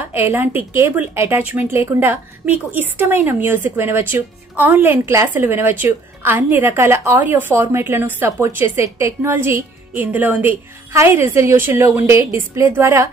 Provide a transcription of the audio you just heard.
ఎలాంటి cable attachment లేకుండా మీకు ఇష్టమైన మ్యూజిక్ వినవచ్చు, ఆన్లైన్ క్లాసులు వినవచ్చు. అన్ని రకాల ఆడియో ఫార్మాట్లను సపోర్ట్ చేసే టెక్నాలజీ ఇందులో ఉంది. హై రిజల్యూషన్ లో ఉండే డిస్ప్లే ద్వారా.